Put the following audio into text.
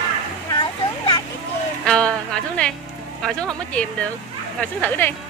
Ngồi xuống là cái chìm. Ờ, ngồi xuống đi. Ngồi xuống không có chìm được. Ngồi xuống thử đi.